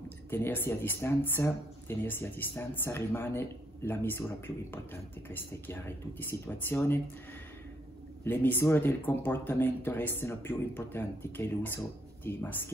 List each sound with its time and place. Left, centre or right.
0.3 s speech: centre
5.3 s speech: centre
8.2 s speech: centre